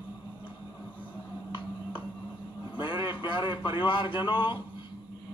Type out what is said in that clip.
मेरे प्यारे परिवारजनों।